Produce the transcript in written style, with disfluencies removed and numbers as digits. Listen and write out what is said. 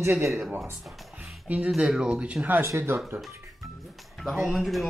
İnce derili bu hasta. İnce derili olduğu için her şey dört dörtlük. Daha 10. gün.